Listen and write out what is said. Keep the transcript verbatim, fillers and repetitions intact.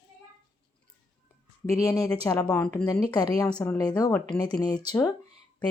బిర్యానీ అయితే చాలా బాగుంటుందండి. కర్రీ అవసరం లేదు, వట్టినే తినేయచ్చు.